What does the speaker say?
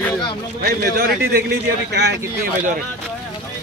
भाई मेजोरिटी देख लीजिए अभी क्या है, कितनी है मेजोरिटी।